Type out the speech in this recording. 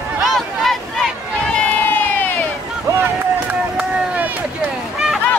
O te reke!